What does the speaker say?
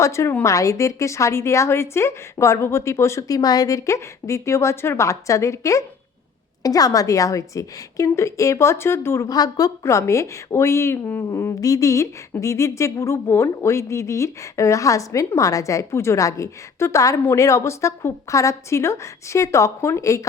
বছর মায়েদেরকে শাড়ি দেওয়া হয়েছে, গর্ভবতী প্রসূতি মায়েদেরকে, দ্বিতীয় বছর বাচ্চাদেরকে জামা দেওয়া হয়েছে। কিন্তু এবছর দুর্ভাগ্যক্রমে ওই দিদির দিদির যে গুরু বোন, ওই দিদির হাজব্যান্ড মারা যায় পুজোর আগে। তো তার মনের অবস্থা খুব খারাপ ছিল। সে তখন এই।